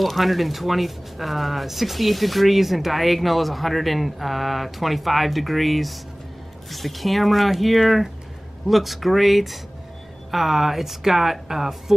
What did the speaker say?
120, 68 degrees, and diagonal is 125 degrees. Just the camera here looks great. It's got